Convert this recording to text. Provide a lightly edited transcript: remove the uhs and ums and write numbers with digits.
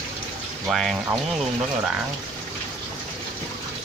Vàng ống luôn, rất là đã.